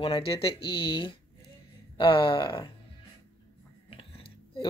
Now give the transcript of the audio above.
When I did the E, it